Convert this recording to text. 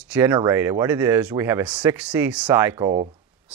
Generated. What it is, we have a 60 cycle.